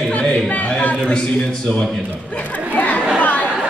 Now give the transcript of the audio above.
Hey, I have never seen it, so I can't talk about it. Yeah, fine.